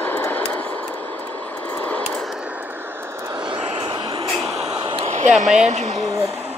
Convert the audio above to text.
Yeah, my engine blew up.